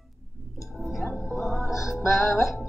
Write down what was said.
Bah ouais.